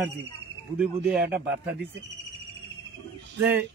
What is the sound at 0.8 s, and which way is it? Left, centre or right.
Speech, centre.